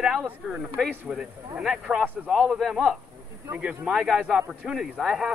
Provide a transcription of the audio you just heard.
Alistair in the face with it, and that crosses all of them up and gives my guys opportunities. I have